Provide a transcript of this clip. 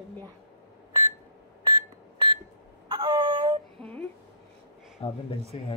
आपने ढंग से।